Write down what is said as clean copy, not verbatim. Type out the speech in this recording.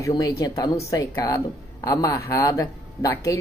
A jumentinha tá no secado, amarrada, daquele.